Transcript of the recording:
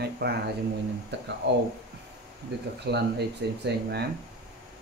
អាចប្រើជាមួយនឹងទឹកក្រអូបឬក៏ក្លិនអីផ្សេងផ្សេងបាន។